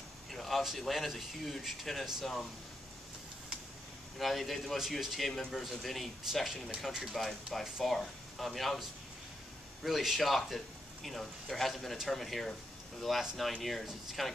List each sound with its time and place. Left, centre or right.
0.3 s speech: centre
4.2 s speech: centre
7.8 s speech: centre
9.8 s speech: centre